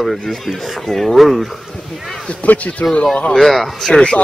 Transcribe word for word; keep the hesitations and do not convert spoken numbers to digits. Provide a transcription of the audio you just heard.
Just be screwed. Just put you through it all, huh? Yeah, seriously.